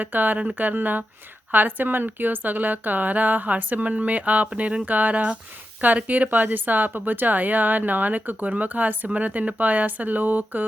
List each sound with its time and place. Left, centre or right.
0.0 s a woman's voice: right